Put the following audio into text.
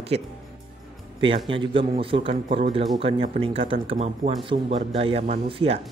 Pihaknya juga mengusulkan perlu dilakukannya peningkatan kemampuan sumber daya manusia.